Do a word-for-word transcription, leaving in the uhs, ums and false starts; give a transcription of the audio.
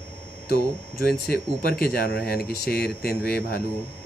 तो जो इनसे ऊपर के जानवर हैं यानी कि शेर, तेंदुए, भालू।